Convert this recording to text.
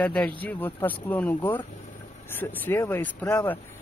Дожди, вот по склону гор, слева и справа.